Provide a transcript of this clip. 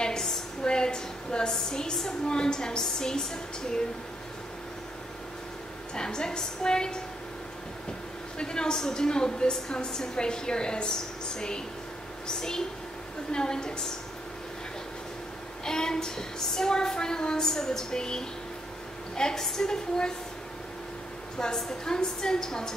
X squared plus c sub 1 times c sub 2 times x squared. We can also denote this constant right here as, say, c with no index. And so our final answer would be x to the fourth plus the constant multiplied.